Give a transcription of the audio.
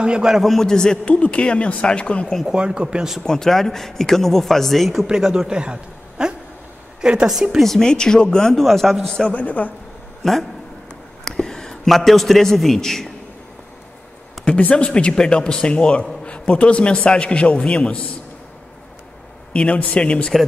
E agora vamos dizer tudo que é a mensagem que eu não concordo, que eu penso o contrário e que eu não vou fazer e que o pregador está errado. Né? Ele está simplesmente jogando, as aves do céu vai levar. Né? Mateus 13, 20. Precisamos pedir perdão para o Senhor por todas as mensagens que já ouvimos e não discernimos que era